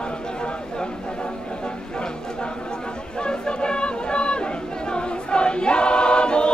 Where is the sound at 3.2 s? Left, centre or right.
Left.